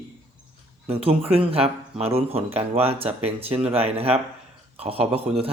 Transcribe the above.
1 ทุ่มครึ่งครับ มาลุ้นผลกันว่าจะเป็นเช่นไรนะครับ ขอขอบพระคุณทุกท่าน